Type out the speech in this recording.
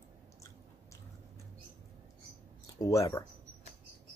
Whatever.